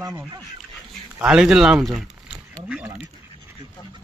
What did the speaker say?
हालेको चाहिँ लामो हुन्छ।